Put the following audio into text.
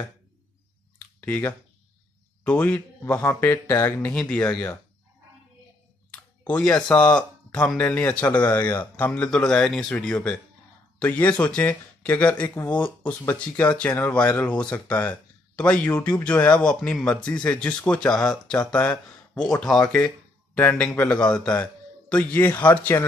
ठीक है, कोई वहाँ पे टैग नहीं दिया गया, कोई ऐसा थंबनेल नहीं अच्छा लगाया गया, थंबनेल तो लगाया नहीं उस वीडियो पे। तो ये सोचें कि अगर एक वो उस बच्ची का चैनल वायरल हो सकता है तो भाई यूट्यूब जो है वो अपनी मर्ज़ी से जिसको चाहता है वो उठा के ट्रेंडिंग पे लगा देता है। तो ये हर चैनल।